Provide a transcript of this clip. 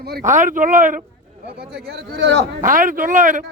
1900, 1900.